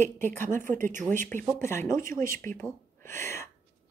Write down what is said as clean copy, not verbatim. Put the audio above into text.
They coming for the Jewish people, but I know Jewish people.